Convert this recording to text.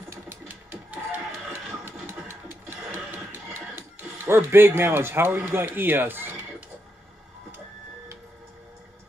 We're big mammals. How are you going to eat us?